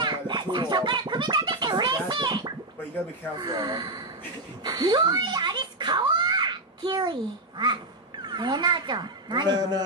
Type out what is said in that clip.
最初から組み立てて嬉しい。 But you gotta be careful. ひどいアリス顔。キウイ。あ、レナちゃん、何？